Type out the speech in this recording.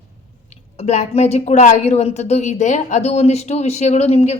Black magic ಕೂಡ ಆಗಿರುವಂಥದ್ದು ಇದೆ. ಅದು ಒಂದಿಷ್ಟು ವಿಷಯಗಳು ನಿಮಗೆ.